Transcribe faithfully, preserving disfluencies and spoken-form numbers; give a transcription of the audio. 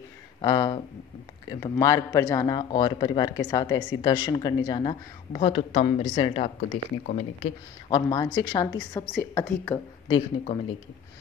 आ, मार्ग पर जाना और परिवार के साथ ऐसी दर्शन करने जाना, बहुत उत्तम रिजल्ट आपको देखने को मिलेंगे और मानसिक शांति सबसे अधिक देखने को मिलेगी।